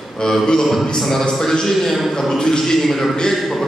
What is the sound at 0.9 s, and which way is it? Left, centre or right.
A man's voice, centre.